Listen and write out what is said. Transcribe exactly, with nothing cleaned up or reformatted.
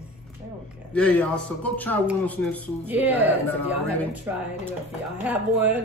They don't care. Yeah, y'all. So go try Window Schnitzels. Yes, if y'all haven't tried it, if y'all have one.